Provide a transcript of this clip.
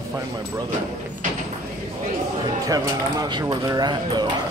Find my brother and Kevin. I'm not sure where they're at though.